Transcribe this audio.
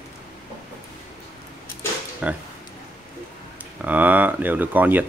Đây. Đó, đều được co nhiệt.